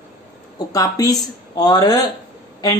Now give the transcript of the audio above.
ओकापीस और।